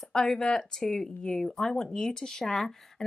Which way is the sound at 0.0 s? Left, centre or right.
Centre.